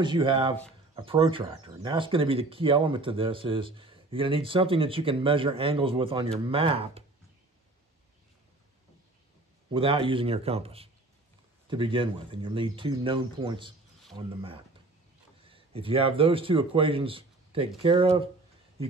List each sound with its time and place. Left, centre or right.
0.0 s speech: centre
9.7 s speech: centre